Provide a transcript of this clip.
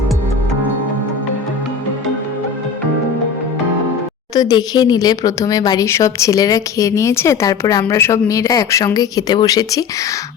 তো দেখে নিলে প্রথমে বাড়ির সব ছেলেরা খেয়ে নিয়েছে, তারপর আমরা সব মেয়েরা একসঙ্গে খেতে বসেছি।